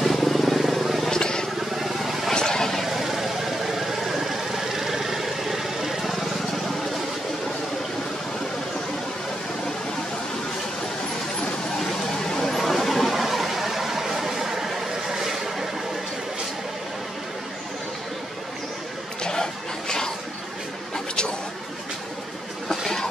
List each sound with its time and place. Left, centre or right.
0.0 s vehicle: centre
1.1 s vehicle: centre
1.8 s vehicle: centre
2.3 s vehicle: centre
2.8 s vehicle: centre
12.3 s a sound: centre
14.7 s vehicle: centre
19.2 s a sound: centre
22.7 s a sound: centre